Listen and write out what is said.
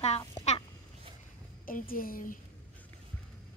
Pow, pow. And then.